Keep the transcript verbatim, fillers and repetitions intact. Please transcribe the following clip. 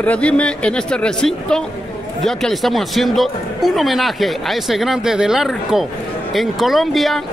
Redime en este recinto, ya que le estamos haciendo un homenaje a ese grande del arco en Colombia.